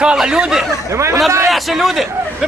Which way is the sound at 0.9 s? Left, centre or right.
Right.